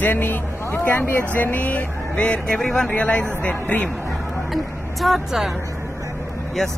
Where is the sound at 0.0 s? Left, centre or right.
Left.